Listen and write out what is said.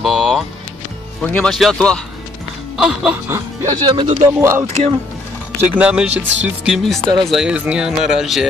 Bo nie ma światła. Jedziemy do domu autkiem. Żegnamy się z wszystkimi, stara zajezdnia, na razie.